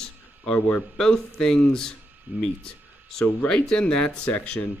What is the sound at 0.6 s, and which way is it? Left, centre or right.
Speech, left.